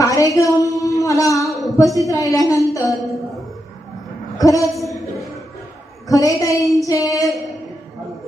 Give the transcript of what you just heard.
कार्यक्रमाला उपस्थित राहिल्यानंतर खरंच खरेताईंचे.